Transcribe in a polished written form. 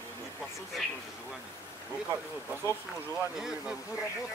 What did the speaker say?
Не по собственному желанию. Ну как, по собственному желанию вы Нет, нет, мы работаем.